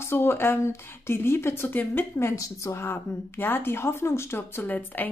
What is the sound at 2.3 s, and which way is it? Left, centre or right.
Speech, left.